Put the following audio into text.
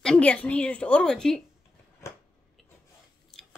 Den giver sådan helt 8 ud af 10.